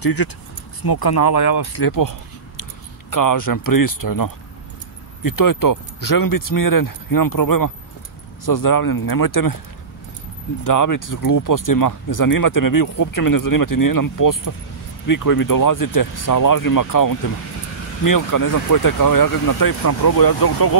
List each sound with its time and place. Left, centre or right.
0.0 s speech: left
10.6 s speech: left